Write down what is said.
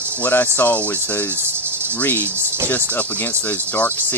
What I saw was those reeds just up against those dark